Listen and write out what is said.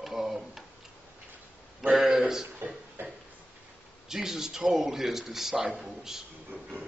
Whereas Jesus told his disciples